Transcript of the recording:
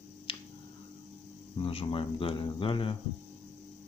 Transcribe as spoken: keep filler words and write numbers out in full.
Нажимаем «Далее, далее».